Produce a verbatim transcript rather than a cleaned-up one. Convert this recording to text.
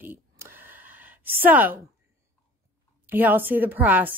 So, y'all see the price.